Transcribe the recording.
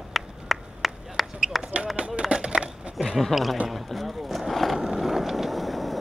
いや、ちょっとそれは名乗れない。